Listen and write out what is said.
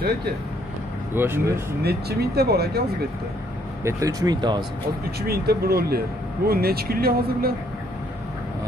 Aka. Go'sht, go'sht. Necha mingta bor aka hozir bu yerda? Bu yerda 3000 ta hozir. Hozir 3000 ta broiler. Bu necha kunlik hozir bular?